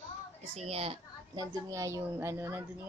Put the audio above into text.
Kasi nga, nandun nga yung, ano, nandun.